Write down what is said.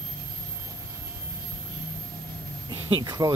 He closed.